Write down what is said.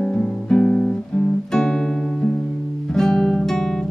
(no speech)